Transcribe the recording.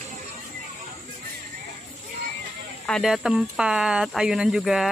Ada tempat ayunan juga.